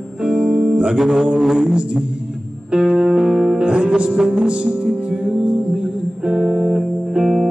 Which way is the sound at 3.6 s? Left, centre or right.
Right.